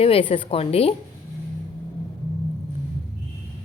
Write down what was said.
వేసేసుకోండి.